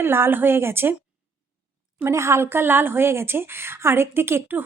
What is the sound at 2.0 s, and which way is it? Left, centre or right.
A woman's voice, right.